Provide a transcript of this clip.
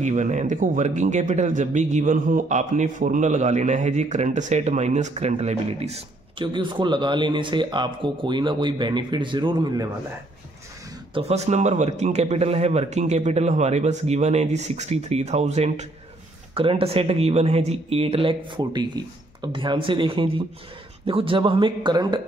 Given है। देखो working capital जब भी गिवन हो आपने फॉर्मूला लगा लेना है जी current asset minus current liabilities, क्योंकि उसको लगा लेने से आपको कोई ना कोई बेनिफिट जरूर मिलने वाला है। तो first number working capital है। वर्किंग कैपिटल हमारे पास गिवन है जी 63,000, current asset given है जी 8,40,000 की। अब ध्यान से देखें जी, देखो जब हमें करंट